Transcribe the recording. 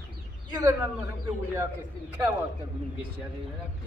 Eger ynanmasaň öwülýä kessin, käwagtlar günüň geçýär şeýleräk.